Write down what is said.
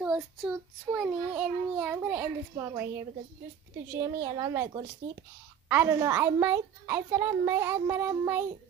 So it's 2:20, and yeah, I'm gonna end this vlog right here because this is Jamie, and I might go to sleep. I don't know. I might. I said I might. I might. I might.